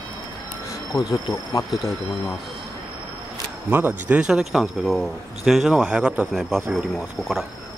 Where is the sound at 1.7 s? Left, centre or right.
Centre.